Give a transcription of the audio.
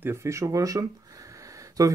the official version. So if you